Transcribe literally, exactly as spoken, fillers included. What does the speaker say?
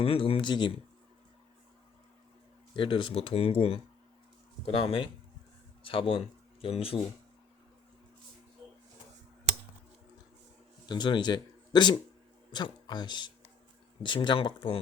눈 움직임, 예를 들어서 뭐 동공. 그 다음에 사 번 연수. 연수는 이제 내리심 상 아이씨 심장박동.